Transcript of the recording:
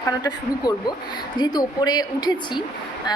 দেখানোটা শুরু করব, যেহেতু ওপরে উঠেছি।